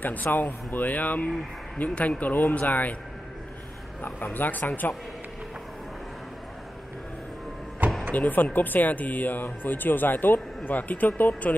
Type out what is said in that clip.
Cản sau với những thanh chrome dài tạo cảm giác sang trọng. Đến với phần cốp xe thì với chiều dài tốt và kích thước tốt cho nên.